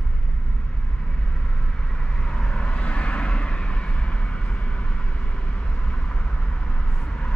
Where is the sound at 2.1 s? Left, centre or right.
Centre.